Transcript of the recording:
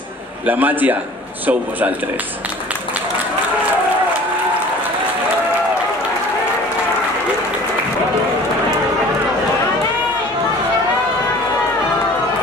La màgia sou vosaltres.